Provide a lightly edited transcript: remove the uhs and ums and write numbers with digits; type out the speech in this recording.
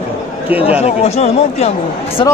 Kenjaniki. Oshna nima olib bu? Qisir.